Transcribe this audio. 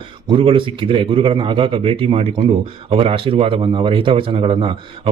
ಗುರುಗಳು ಸಿಕ್ಕಿದರೆ ಗುರುಗಳನ್ನು ಆಗಾಗ ಭೇಟಿ ಮಾಡಿಕೊಂಡು ಅವರ ಆಶೀರ್ವಾದವನ್ನು, ಅವರ ಹಿತವಚನಗಳನ್ನು.